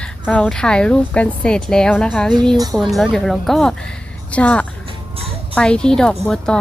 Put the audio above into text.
เราถ่ายรูปกันเสร็จแล้วนะคะพี่ๆทุกคนแล้วเดี๋ยวเราก็ จะ ไปที่ดอกบัวตอง